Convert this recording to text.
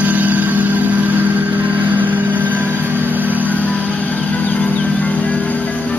(no speech)